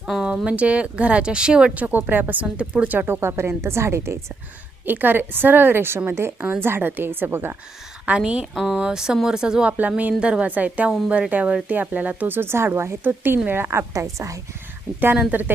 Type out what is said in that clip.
म्हणजे घराच्या शेवटच्या कोपऱ्यापासून ते पुढच्या टोकापर्यंत झाडीत यायचं, एका सरळ रेषेमध्ये झाडत यायचं बघा. आणि समोरचा जो आपला मेन दरवाजा आहे त्या उंबरट्यावरती आपल्याला तो जो झाडू आहे तो 3 वेळा आपटायचा आहे. त्यानंतर.